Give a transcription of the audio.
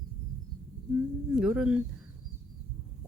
요런.